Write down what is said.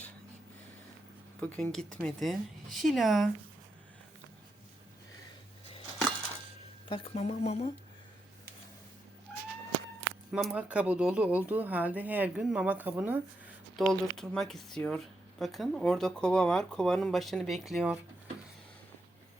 Bugün gitmedi. Şila. Bak mama mama. Mama kabı dolu olduğu halde her gün mama kabını doldurtmak istiyor. Bakın orada kova var. Kovanın başını bekliyor.